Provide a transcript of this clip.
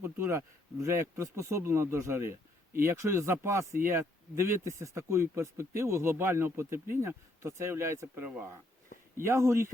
Культура вже як приспособлена до жари. І якщо запас є, дивитися з такою перспективою глобального потепління, то це є перевага. Я горіхи.